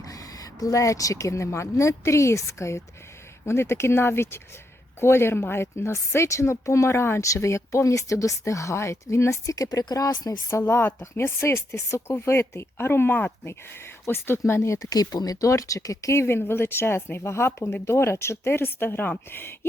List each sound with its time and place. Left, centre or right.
0.0 s a woman's voice: left
10.5 s a woman's voice: left
13.5 s a woman's voice: left
14.8 s speech: left
16.2 s a woman's voice: left